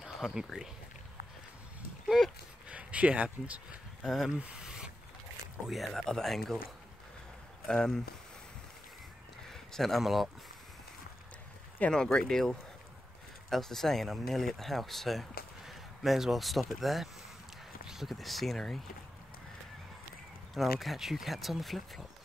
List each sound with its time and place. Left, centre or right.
0.2 s speech: centre
2.1 s speech: centre
2.7 s speech: right
4.0 s speech: centre
4.4 s a sound: right
5.9 s speech: centre
7.6 s speech: centre
9.5 s speech: centre
11.9 s speech: centre
20.5 s speech: centre